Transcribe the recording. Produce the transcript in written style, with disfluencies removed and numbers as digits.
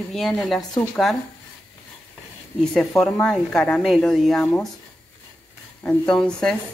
Bien el azúcar y se forma el caramelo, digamos. Entonces